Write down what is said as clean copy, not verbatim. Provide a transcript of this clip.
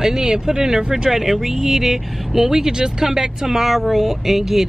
And then put it in the refrigerator and reheat it when we could just come back tomorrow and get